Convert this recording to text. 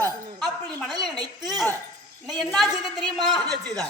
அப்படி மனதில் நினைத்து நீ என்ன செய்த தெரியுமா? என்ன செய்தாய்?